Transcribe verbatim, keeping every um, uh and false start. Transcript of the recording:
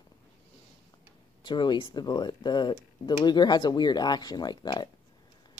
to release the bullet. The, the Luger has a weird action like that.